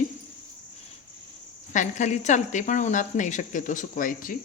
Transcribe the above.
फॅनखाली चालते पण उन्हात नाही शक्यतो सुकवायची.